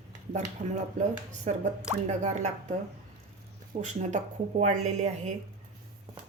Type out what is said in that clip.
बर्फामुळं आपलं सरबत थंडगार लागतं. उष्णता खूप वाढलेली आहे.